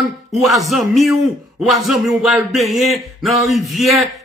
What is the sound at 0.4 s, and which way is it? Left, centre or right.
Speech, centre.